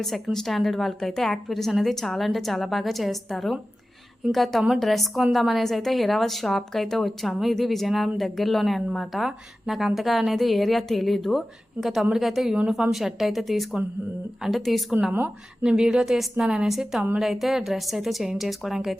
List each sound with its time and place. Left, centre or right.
0.0 s a woman's voice: centre
13.1 s a woman's voice: centre
15.6 s a woman's voice: centre